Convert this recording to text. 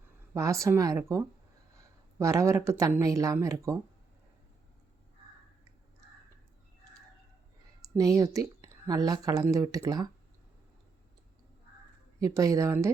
வாசமாக இருக்கும், வரவரப்பு தன்மை இல்லாமல் இருக்கும். நெய் ஊற்றி நல்லா கலந்து விட்டுக்கலாம். இப்போ இதை வந்து